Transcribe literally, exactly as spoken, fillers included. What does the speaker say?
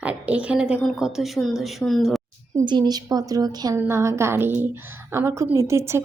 আর এখানে দেখুন কত সুন্দর সুন্দর জিনিসপত্র, খেলনা, গাড়ি। আমার খুব নিতে ইচ্ছা।